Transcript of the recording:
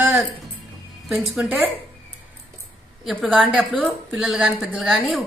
పెంచుకుంటే ఎప్పుడు కావాలంటే అప్పుడు పిల్లలు కానీ పెద్దలు కానీ.